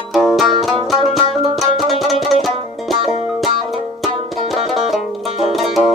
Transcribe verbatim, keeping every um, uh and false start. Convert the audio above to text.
(no speech)